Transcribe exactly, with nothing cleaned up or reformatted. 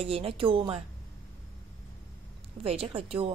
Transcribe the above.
Vì nó chua mà, vị rất là chua.